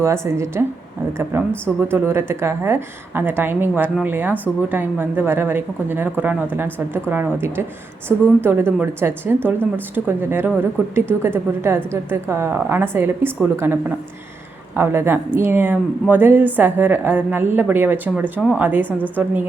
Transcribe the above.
துவா செஞ்சுட்டு அதுக்கப்புறம் சுபு தொழுகிறதுக்காக அந்த டைமிங் வரணும் இல்லையா? சுபு டைம் வந்து வர வரைக்கும் கொஞ்சம் நேரம் குரான் ஓதலான்னு சொல்லிட்டு குரான் ஓதிட்டு சுபுவும் தொழுது முடிச்சாச்சு. தொழுது முடிச்சுட்டு கொஞ்சம் நேரம் ஒரு குட்டி தூக்கத்தை போட்டுட்டு அதுக்கடுத்து அனசை எழுப்பி ஸ்கூலுக்கு அனுப்பணும். அவ்வளோதான். முதல் சஹர் அது நல்லபடியாக வச்சு முடித்தோம். அதே சந்தோஷத்தோடு நீங்கள்.